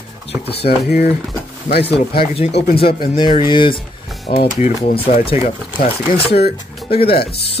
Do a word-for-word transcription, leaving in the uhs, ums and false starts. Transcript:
Check this out here. Nice little packaging. Opens up and there he is. All beautiful inside. Take out the plastic insert. Look at that.